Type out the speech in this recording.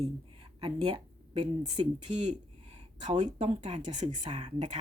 อันเนี้ยเป็นสิ่งที่ เขาต้องการจะสื่อสารนะคะ